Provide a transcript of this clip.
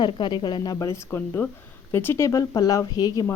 ತರಕಾರಿಗಳನ್ನು ಬಳಸಿಕೊಂಡು ವೆಜಿಟೇಬಲ್ ಪಲಾವ್ ಹೇಗೆ.